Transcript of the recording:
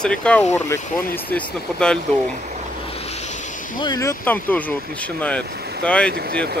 Река Орлик, он, естественно, подо льдом. Ну и лед там тоже вот начинает таять где-то.